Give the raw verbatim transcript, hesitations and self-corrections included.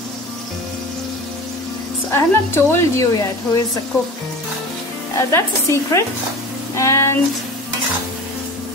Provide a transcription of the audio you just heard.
So I have not told you yet who is the cook. Uh, that's a secret, and.